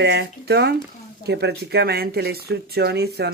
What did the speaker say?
Libretto che praticamente le istruzioni sono.